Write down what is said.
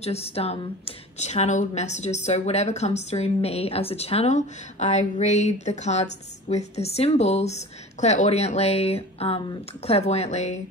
Just channeled messages. So whatever comes through me as a channel, I read the cards with the symbols clairaudiently, clairvoyantly,